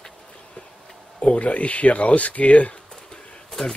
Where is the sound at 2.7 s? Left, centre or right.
Left.